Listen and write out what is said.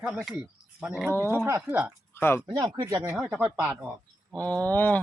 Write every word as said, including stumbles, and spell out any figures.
ครับมาสิบัดนี้มันสิสุกค่าเครือ ครับ มันย่ามขึ้นอย่างไรเขาจะค่อยปาดออก อ๋อ